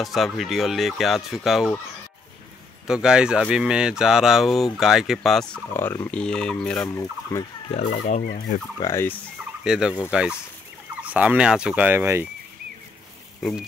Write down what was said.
सा वीडियो लेके आ चुका हूँ। तो गाइस अभी मैं जा रहा हूँ गाय के पास और ये मेरा मुख में क्या लगा हुआ है गाइस, ये देखो गाइस सामने आ चुका है भाई। रुक।